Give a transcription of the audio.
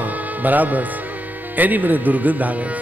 બરાબર, એની મને દુર્ગંધ આવે.